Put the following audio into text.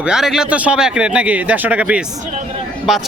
আর এগুলো তো সব এক রেট নাকি? 150 টাকা পিস। বাচ্চা।